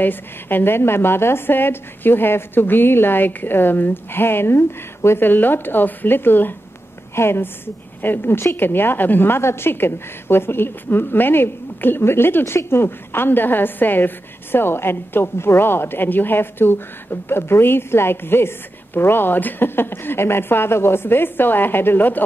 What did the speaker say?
And then my mother said, you have to be like hen with a lot of little hens, chicken, yeah, a mother chicken with many little chicken under herself. So, and broad, and you have to breathe like this, broad. And my father was this, so I had a lot of